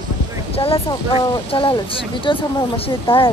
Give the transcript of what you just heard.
ཅ་ལག་ཚང་ཅ་ལག་ལ་བི་ཌིའོ་ཚང་མ་མ་ཤེས་ད་ཡ།